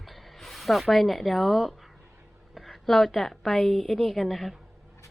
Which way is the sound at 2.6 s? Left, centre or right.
Centre.